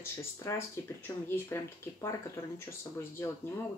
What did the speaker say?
Страсти, причем есть прям такие пары, которые ничего с собой сделать не могут.